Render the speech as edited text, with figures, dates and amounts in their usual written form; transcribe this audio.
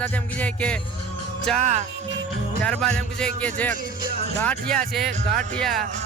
સાથે એમ કહે કે ચા, ત્યારબાદ એમ કહે કે જે ગાંઠિયા છે, ગાંઠિયા.